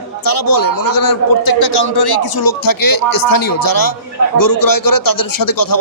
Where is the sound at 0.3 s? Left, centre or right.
Left.